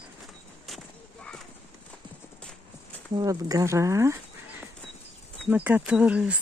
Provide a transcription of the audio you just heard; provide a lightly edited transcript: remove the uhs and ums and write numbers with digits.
Вот гора, на которую